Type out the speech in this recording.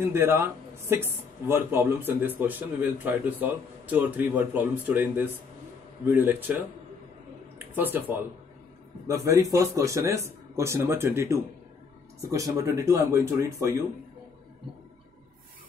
There are 6 word problems in this question. We will try to solve 2 or 3 word problems today in this video lecture. First of all, the very first question is question number 22. So question number 22 I am going to read for you.